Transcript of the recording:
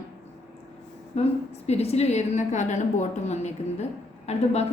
അപ്പം സ്പിരിച്വലി ഉയരുന്ന കാർഡാണ് ബോട്ടം വന്നേക്കുന്നത്. അടുത്ത ബാക്കി.